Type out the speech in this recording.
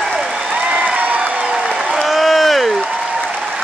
Hey!